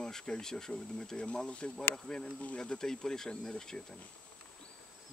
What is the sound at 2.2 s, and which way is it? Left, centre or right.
Speech, left.